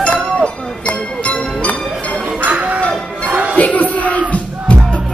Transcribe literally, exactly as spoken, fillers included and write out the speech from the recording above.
Bigo.